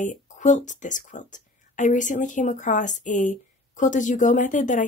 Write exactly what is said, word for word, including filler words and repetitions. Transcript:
Quilt this quilt. I recently came across a quilt as you go method that I